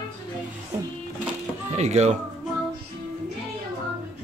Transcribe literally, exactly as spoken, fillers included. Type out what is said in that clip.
There you go.